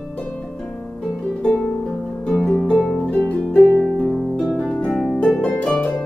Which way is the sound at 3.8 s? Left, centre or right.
Centre.